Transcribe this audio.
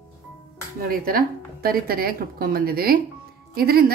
ನೋಡಿ, ಈ ಥರ ತರಿ ತರಿಯಾಗಿ ರುಬ್ಕೊಂಡ್ಬಂದಿದ್ದೀವಿ. ಇದರಿಂದ.